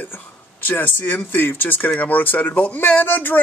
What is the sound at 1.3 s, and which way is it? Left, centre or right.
Speech, left.